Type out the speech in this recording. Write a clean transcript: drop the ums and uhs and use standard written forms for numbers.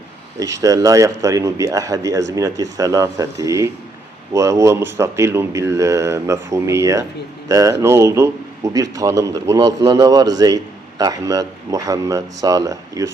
İşte la yaktarinu bi ahadi ezmineti thelâfeti ve huve mustakillun bil mefhumiye de ne oldu? Bu bir tanımdır. Bunun altında ne var? Zeyd, Ahmet, Muhammed, Salih, Yusuf.